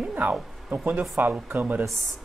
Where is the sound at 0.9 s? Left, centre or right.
Right.